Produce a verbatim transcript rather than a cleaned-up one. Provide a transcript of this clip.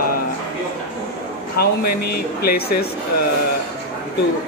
How many places uh, to